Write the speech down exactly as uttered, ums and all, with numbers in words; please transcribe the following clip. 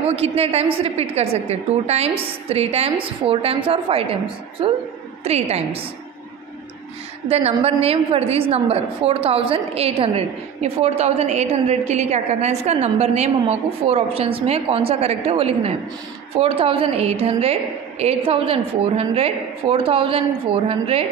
वो कितने times repeat कर सकते हैं? Two times, three times, four times और five times. So three times. The number name for this number four thousand eight hundred. ये four thousand eight hundred के लिए क्या करना है, इसका नंबर नेम हमको फोर ऑप्शंस में है, कौन सा करेक्ट है वो लिखना है। Four thousand eight hundred, eight thousand four hundred, four thousand four hundred.